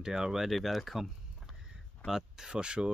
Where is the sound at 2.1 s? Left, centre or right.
Centre.